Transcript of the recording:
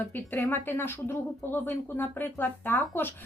Підтримати нашу другу половинку, наприклад, також.